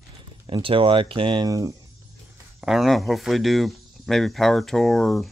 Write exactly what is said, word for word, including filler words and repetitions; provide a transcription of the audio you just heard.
until I can, I don't know, hopefully do maybe power tour or